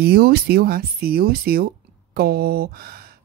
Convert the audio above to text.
少少嚇，少少個。